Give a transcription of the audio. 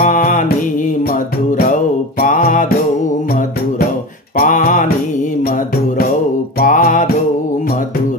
पानी मधुरौ पादौ मधुरौ पानी मधुरौ पादौ मधुरौ।